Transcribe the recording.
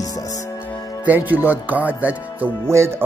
Jesus. Thank you, Lord God, that the word